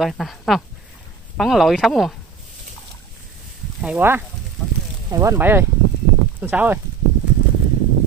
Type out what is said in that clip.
Rồi nè, không. Bắn lội sống luôn. Hay quá. Hay quá anh Bảy ơi. Anh Sáu ơi.